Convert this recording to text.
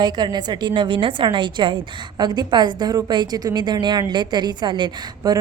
करण्यासाठी नवीनच आणायचे आहेत. अगदी 5-10 रुपयाचे तुम्ही धणे आणले तरी चालेल.